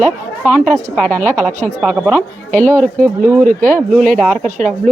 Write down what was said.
Contrast பேட்டர்னில் collections பார்க்க போகிறோம். எல்லோ இருக்குது, ப்ளூ இருக்குது, ப்ளூலே darker shade of blue.